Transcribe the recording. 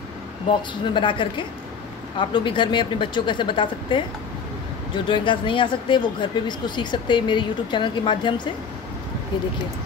Box में बना करके। आप लोग भी घर में अपने बच्चों को ऐसे बता सकते हैं। जो ड्राइंग क्लास नहीं आ सकते वो घर पे भी इसको सीख सकते हैं मेरे यूट्यूब चैनल के माध्यम से। ये देखिए।